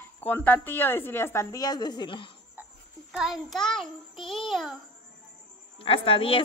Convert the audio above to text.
Contá tío, decirle hasta el 10, decirle. Contá tío. Hasta 10.